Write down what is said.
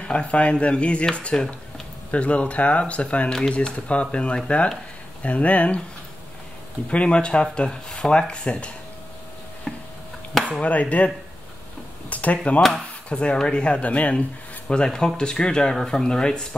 I find them easiest to, there's little tabs, I find them easiest to pop in like that. And then you pretty much have to flex it. So what I did to take them off, because I already had them in, was I poked a screwdriver from the right spot.